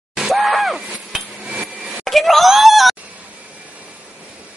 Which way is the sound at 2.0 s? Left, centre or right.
Centre.